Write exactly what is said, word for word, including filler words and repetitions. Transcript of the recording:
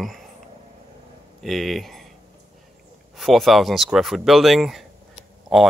A four thousand square foot building on